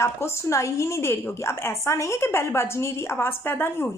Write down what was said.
आपको सुनाई ही नहीं दे रही होगी। अब ऐसा नहीं है कि बेल बज नहीं रही, आवाज़ पैदा नहीं हो रही।